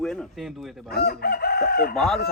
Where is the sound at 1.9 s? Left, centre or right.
Centre.